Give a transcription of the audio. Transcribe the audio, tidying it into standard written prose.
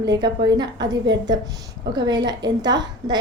లేకపోయినా అది వ్యర్థం. ఒకవేళ ఎంత.